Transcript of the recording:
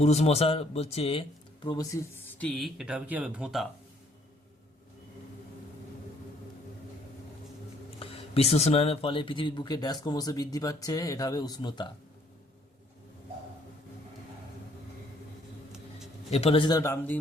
পুরুষ মশার বলছে প্রবোসিসটি, এটা হবে কি হবে? ভোঁতা। বিশ্ব উষ্ণায়নের ফলে পৃথিবীর বুকে ড্যাশ ক্রমশ বৃদ্ধি পাচ্ছে, এটা হবে উষ্ণতা। এরপর হচ্ছে তার ডান দিক।